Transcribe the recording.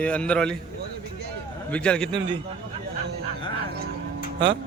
ये अंदर वाली बिक जाए, कितने में दी? हाँ.